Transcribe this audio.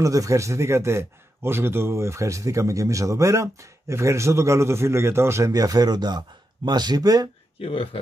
Να το ευχαριστηθήκατε όσο και το ευχαριστηθήκαμε και εμείς εδώ πέρα. Ευχαριστώ τον καλό το φίλο για τα όσα ενδιαφέροντα μας είπε. Και εγώ ευχαριστώ.